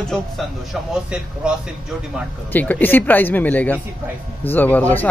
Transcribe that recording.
जो पसंद हो, शमो silk, raw silk, जो डिमांड करो। ठीक है, इसी प्राइस में मिलेगा। इसी प्राइस में। जबरदस्त।